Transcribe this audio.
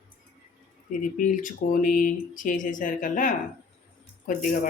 ఇది పీల్చుకొని చేసేసరికల్లా కొద్దిగా.